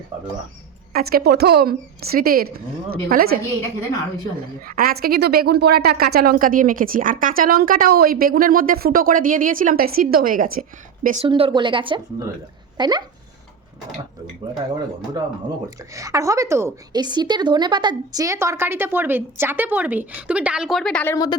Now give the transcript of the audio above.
বাপরে বাপ। আজকে প্রথম স্মৃতির। ভালো আছে? এটা খেতে না আরো বেশি ভালো লাগে। আর আজকে কিন্তু বেগুন পোড়াটা কাঁচা লঙ্কা দিয়ে মেখেছি, আর কাঁচা লঙ্কাটাও ওই বেগুনের মধ্যে ফুটো করে দিয়ে দিয়েছিলাম, তাই সিদ্ধ হয়ে গেছে, বেশ সুন্দর গলে গেছে। খুব সুন্দর হয়ে গেছে। তাই না? বেগুন পোড়াটা একেবারে গন্ধটা মমো করছে। আর হবে তো, এই শীতের ধনে পাতা যে তরকারিতে পড়বে, যাতে পড়বে, তুমি ডাল করবে, ডালের মধ্যে।